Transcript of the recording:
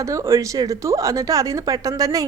അത് ഒഴിച്ചെടുത്തു. എന്നിട്ട് അതിൽ നിന്ന് പെട്ടെന്ന് തന്നെ.